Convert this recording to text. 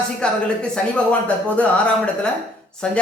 ராசிக்காரர்களுக்கு சனி பகவான் தற்போது 6ஆம் இடத்துல.